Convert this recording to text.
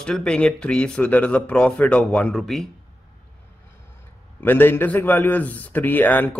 Still paying it 3, so there is a profit of 1 rupee. When the intrinsic value is 3 and